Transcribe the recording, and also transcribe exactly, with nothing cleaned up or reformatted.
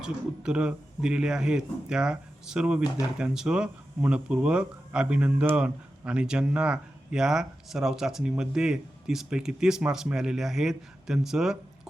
अचूक उत्तरं दिलेले आहेत त्या सर्व विद्यार्थ्यांचं मनपूर्वक अभिनंदन. आणि ज्यांना या सराव चाचणीमध्ये तीसपैकी तीस मार्क्स मिळालेले आहेत त्यांचं.